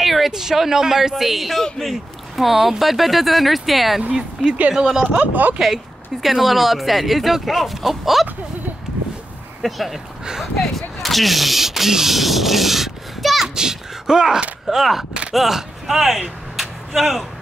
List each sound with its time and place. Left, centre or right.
0.0 s speech: centre
5.0 s speech: right
6.2 s speech: centre
9.6 s speech: centre
10.2 s speech: centre
10.6 s speech: centre
13.6 s a sound: centre
14.7 s speech: centre